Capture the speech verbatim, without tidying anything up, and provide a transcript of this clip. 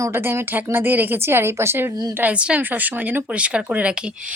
ওটাতে আমি ঠেকনা দিয়ে রেখেছি। আর এই পাশের টাইলসটা আমি সবসময় যেন পরিষ্কার করে রাখি।